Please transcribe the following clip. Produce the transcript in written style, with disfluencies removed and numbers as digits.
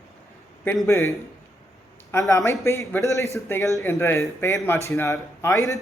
பின்பு அந்த அமைப்பை விடுதலை சிறுத்தைகள் என்ற பெயர் மாற்றினார்.